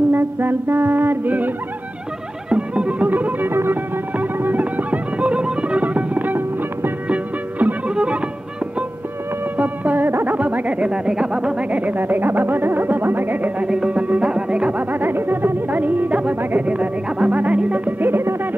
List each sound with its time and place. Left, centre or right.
0.1 s music: right
2.5 s music: right
3.4 s music: right
4.6 s music: right
7.9 s music: right
9.6 s music: right
11.1 s speech: centre
11.8 s speech: right
13.7 s music: right
18.1 s music: right